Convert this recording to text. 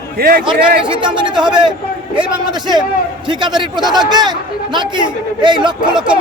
সরকারকে সিদ্ধান্ত নিতে হবে এই বাংলাদেশে ঠিকাদারির প্রথা থাকবে নাকি এই লক্ষ লক্ষ।